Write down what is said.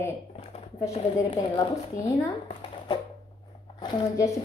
Vi faccio vedere bene la bustina. Sono 10.